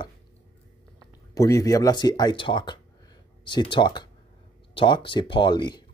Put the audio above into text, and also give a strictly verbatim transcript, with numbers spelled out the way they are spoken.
Premye vèb la se I talk. Se talk. Talk se pale.